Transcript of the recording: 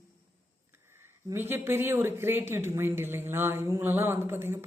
மிகப்பெரிய ஒரு creativity mind இல்லைங்களா? இவங்களெல்லாம் வந்து பார்த்திங்கன்னா.